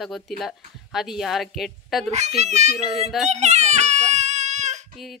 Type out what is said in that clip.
ಗೊತ್ತಿಲ್ಲ. ಅದು ಯಾರ ಕೆಟ್ಟ ದೃಷ್ಟಿ ಬಿದ್ದಿರೋದ್ರಿಂದ ಈ.